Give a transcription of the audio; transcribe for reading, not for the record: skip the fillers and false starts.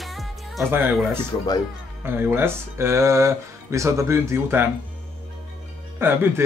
Az nagyon jó lesz. Kipróbáljuk. Nagyon jó lesz. Viszont a bünti után... A bünti.